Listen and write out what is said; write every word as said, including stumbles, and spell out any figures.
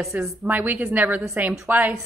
This is my week is never the same twice.